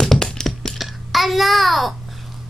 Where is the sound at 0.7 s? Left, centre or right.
Centre.